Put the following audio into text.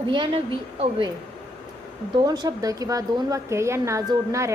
उभयान्वयी अव्यय. दोन शब्द किंवा दोन वाक्य यांना जोडणाऱ्या.